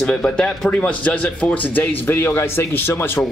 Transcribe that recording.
Of it. But that pretty much does it for today's video, guys. Thank you so much for